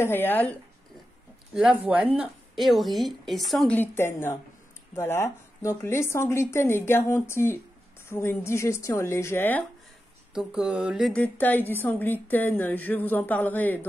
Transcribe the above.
Céréales, l'avoine et au riz et sans gluten. Voilà. Donc les sans gluten est garanti pour une digestion légère. Donc les détails du sans gluten, je vous en parlerai.